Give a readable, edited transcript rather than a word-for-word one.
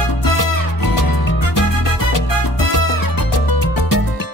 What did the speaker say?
(no speech)